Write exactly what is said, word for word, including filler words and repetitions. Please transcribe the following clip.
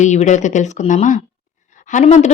ఈ వీడియోలో తెలుసుకుందామా? హనుమంతుడు.